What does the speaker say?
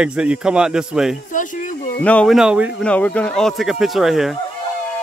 Exit, you come out this way. So should we go? No, we're gonna all take a picture right here.